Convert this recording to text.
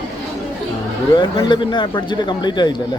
ഗുരുവായൂരപ്പനിൽ പിന്നെ പഠിച്ചിട്ട് കംപ്ലീറ്റ് ആയില്ല അല്ലേ?